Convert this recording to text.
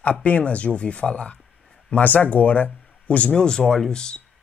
apenas de ouvir falar, mas agora os meus olhos